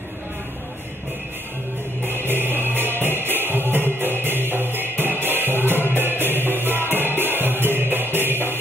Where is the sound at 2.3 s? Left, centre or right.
Right.